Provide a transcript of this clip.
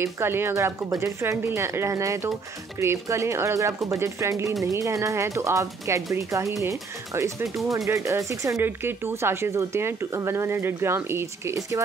का लें। अगर आपको बजट फ्रेंडली रहना है तो क्रेव का लें, और अगर आपको बजट फ्रेंडली नहीं रहना है तो आप कैडबरी का ही लें। और इसमें 600 के 2 साशेज़ होते हैं, 100 ग्राम ईच के। इसके बाद।